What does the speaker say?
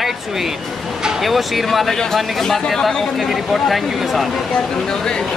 Sweet, ये वो शीरमाल है जो खाने के बाद देता है ओके की report thank you के साथ।